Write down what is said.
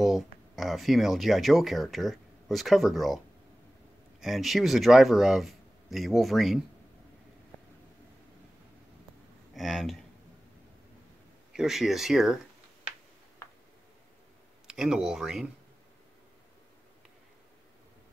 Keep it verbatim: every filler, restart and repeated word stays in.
Uh, female G I. Joe character was CoverGirl, and she was the driver of the Wolverine. And here she is here in the Wolverine.